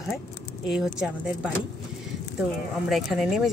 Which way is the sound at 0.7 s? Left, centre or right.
Centre.